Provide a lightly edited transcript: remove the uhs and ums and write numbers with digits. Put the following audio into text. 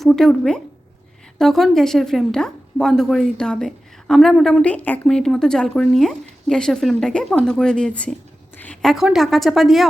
ফুটে উঠবে তখন গ্যাসের ফ্লেমটা বন্ধ করে দিতে হবে। আমরা মোটামুটি 1 মিনিট মতো জাল করে নিয়ে গ্যাসের ফ্লেমটাকে বন্ধ করে দিয়েছি। এখন ঢাকা চাপা দিয়ে।